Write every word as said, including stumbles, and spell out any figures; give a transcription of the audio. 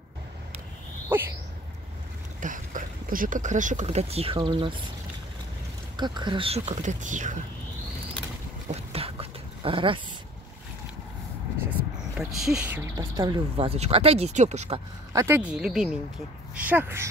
Ой. Так, боже, как хорошо, когда тихо у нас. Как хорошо, когда тихо. Вот так вот. Раз. Сейчас почищу и поставлю в вазочку. Отойди, Степушка, отойди, любименький. Шаг.